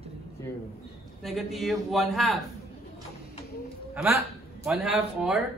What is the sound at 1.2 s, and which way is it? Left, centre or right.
Speech, centre.